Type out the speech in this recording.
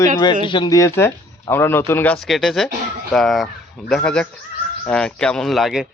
Invitation দিয়েছে, আমরা নতুন গাছ কেটেছে, তা দেখা যাক কেমন লাগে।